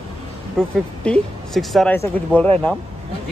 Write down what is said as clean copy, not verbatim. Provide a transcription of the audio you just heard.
250 6R ऐसा कुछ बोल रहा है नाम।